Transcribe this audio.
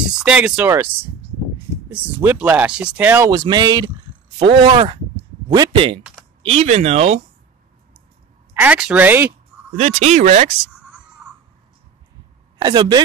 Stegosaurus. This is Whiplash. His tail was made for whipping, even though Axray, the T-Rex, has a big